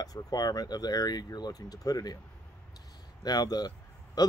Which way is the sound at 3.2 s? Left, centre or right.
Left.